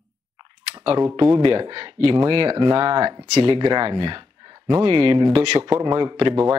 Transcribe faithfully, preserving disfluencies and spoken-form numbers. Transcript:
Рутубе, и мы на Телеграме. Ну и до сих пор мы пребываем.